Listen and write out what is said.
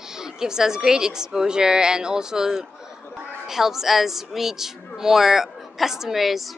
Gives us great exposure and also helps us reach more customers.